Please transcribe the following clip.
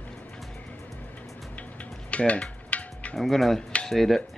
Okay, I'm gonna say that.